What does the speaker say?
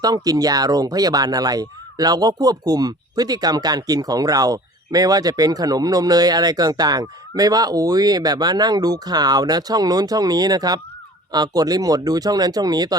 ต้องกินยาโรงพยาบาลอะไร เราก็ควบคุมพฤติกรรมการกินของเรา ไม่ว่าจะเป็นขนมนมเนยอะไรต่างๆ ไม่ว่าอุ้ยแบบว่านั่งดูข่าวนะช่องนู้นช่องนี้นะครับ กดรีโมทดูช่องนั้นช่องนี้ตอน